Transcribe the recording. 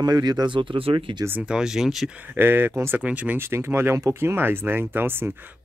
Maioria das outras orquídeas. Então a gente, consequentemente, tem que molhar um pouquinho mais, né? Então, assim,